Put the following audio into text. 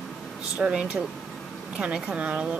Starting to kind of come out a little.